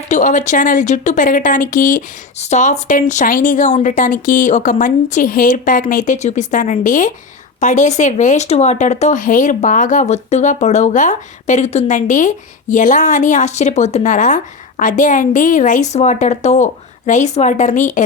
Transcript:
To our channel. జుట్టు పెరగటానికి, soft and షైనీగా ఉండటానికి ఒక మంచి హెయిర్ ప్యాక్ని అయితే చూపిస్తానండి. పడేసే వేస్ట్ వాటర్తో హెయిర్ బాగా ఒత్తుగా పొడవుగా పెరుగుతుందండి. ఎలా అని ఆశ్చర్యపోతున్నారా? అదే అండి, రైస్ వాటర్ని.